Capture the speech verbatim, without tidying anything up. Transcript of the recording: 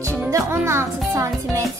Şimdi on altı santimetre.